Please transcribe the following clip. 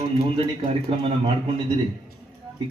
ನೋಂದಣಿ ಕಾರ್ಯಕ್ರಮನ ಮಾಡ್ಕೊಂಡಿದ್ದೀರಿ. ಈ.